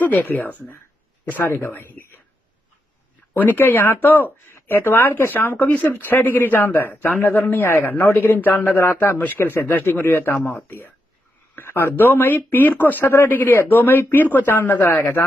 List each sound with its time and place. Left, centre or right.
0.0 s speech: left
1.3 s a man's voice: left
3.5 s speech: left
7.3 s a man's voice: left
11.5 s speech: left